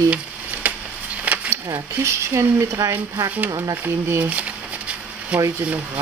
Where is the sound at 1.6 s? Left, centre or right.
Right.